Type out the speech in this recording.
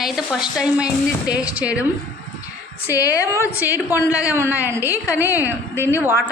అయితే first time అయింది taste చేయడం. సేమ్ చీడి పండులాగే ఉన్నాయండి, కానీ దీన్ని వాటర్.